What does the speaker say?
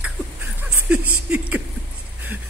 Was ist hier?